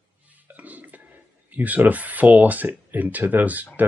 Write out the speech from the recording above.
You sort of force it into those